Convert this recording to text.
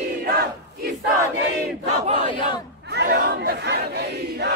ایران ایستاده‌ایم تا پایان. پیام به خلق ایران.